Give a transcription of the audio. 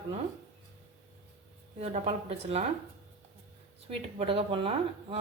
இது ஒரு டப்பாவில் போட்டு வச்சிடலாம். ஸ்வீட்டுக்கு போட்டுக்க போடலாம்.